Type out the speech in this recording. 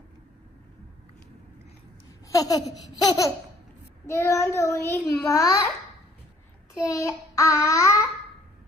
Do you want to read more? T R.